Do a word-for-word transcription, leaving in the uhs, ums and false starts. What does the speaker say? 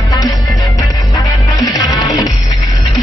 (no speech)